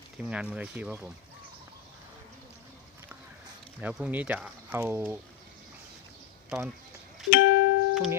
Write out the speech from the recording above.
ทีมงานมืออาชีพครับผม เดี๋ยวพรุ่งนี้จะเอา ตอน พรุ่งนี้